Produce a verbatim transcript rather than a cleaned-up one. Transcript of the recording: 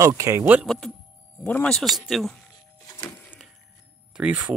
Okay, what, what the, what am I supposed to do? Three, four.